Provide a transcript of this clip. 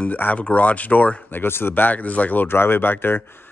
I have a garage door that goes to the back. There's like a little driveway back there.